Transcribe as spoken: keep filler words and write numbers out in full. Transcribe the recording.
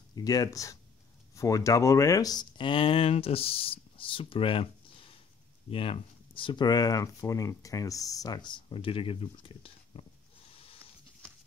You get four double rares and a super rare. Yeah, super rare foiling kind of sucks. Or did I get duplicate? No.